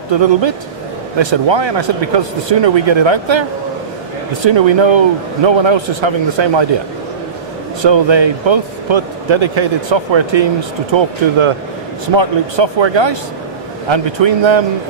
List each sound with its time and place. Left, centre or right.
0.1 s a man's voice: right
4.5 s a man's voice: right
7.8 s a man's voice: right